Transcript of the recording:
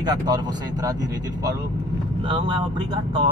Obrigatório você entrar à direita. Ele falou, não é obrigatório.